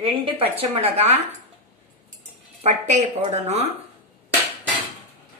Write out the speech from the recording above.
2 பச்சை மிளகாய், பட்டையை போடணும்.